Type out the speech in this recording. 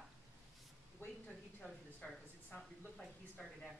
Wait until he tells you to start, because it looked like he started after.